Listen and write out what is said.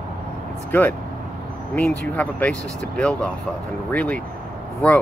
It's good. It means you have a basis to build off of and really grow.